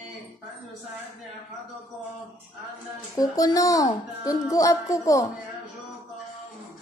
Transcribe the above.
Coco, no. Don't go up, Coco.